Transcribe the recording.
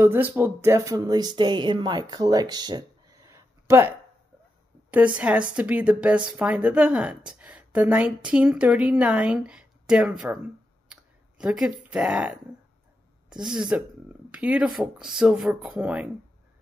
So this will definitely stay in my collection. But this has to be the best find of the hunt. The 1939 Denver. Look at that. This is a beautiful silver coin.